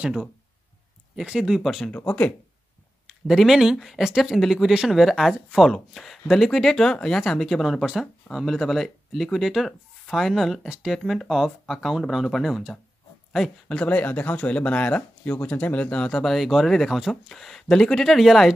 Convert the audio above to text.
हो, 102% हो। Okay, the remaining steps in the liquidation were as follow. The liquidator, यहाँ चाहिँ हामीले के बनाउनु पर्छ, मैले तपाईँलाई liquidator final statement of account बनाउनु पर्ने हुन्छ है। मैले तपाईँलाई देखाउँछु अहिले बनाएर, यो क्वेसन चाहिँ मैले तपाईँलाई गरेरै देखाउँछु। The liquidator realise.